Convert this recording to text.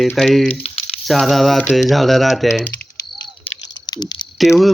काही चारा राहतोय, झाडं राहते. तेहूर.